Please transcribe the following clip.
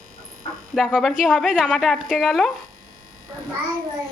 দেখো এবার কি হবে, জামাটা আটকে গেল।